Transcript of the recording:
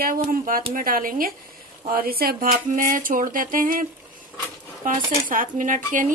वो हम बाद में डालेंगे और इसे भाप में छोड़ देते हैं 5 से 7 मिनट के लिए।